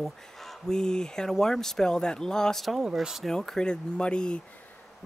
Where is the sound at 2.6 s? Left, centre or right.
Centre.